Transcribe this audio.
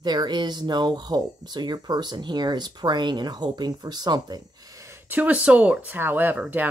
There is no hope. So your person here is praying and hoping for something. Two of Swords, however, down.